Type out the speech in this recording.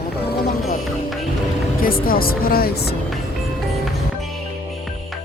평범한 것 같아요. 게스트하우스 파라이소.